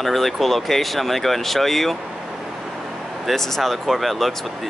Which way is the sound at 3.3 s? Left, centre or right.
Centre.